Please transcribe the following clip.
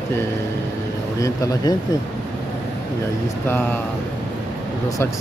Que orienta a la gente y ahí está los.